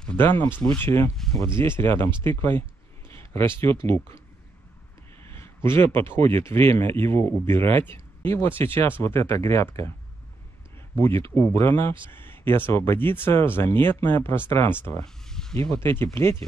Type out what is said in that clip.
В данном случае вот здесь рядом с тыквой растет лук. Уже подходит время его убирать. И вот сейчас вот эта грядка будет убрана и освободится заметное пространство. И вот эти плети.